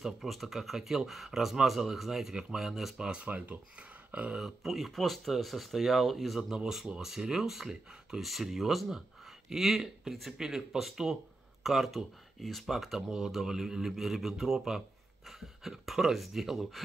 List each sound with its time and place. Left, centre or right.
0.0 s speech: centre
3.0 s speech: right
4.4 s speech: centre